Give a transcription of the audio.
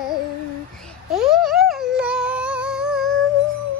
Hello.